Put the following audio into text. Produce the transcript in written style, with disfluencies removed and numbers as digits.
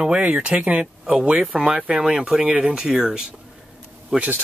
A way, you're taking it away from my family and putting it into yours, which is